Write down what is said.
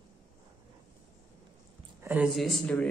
Energy is liberated.